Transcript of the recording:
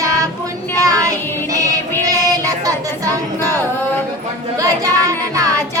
पुण्याईने मिळेल सत्संग गजाननाच्या.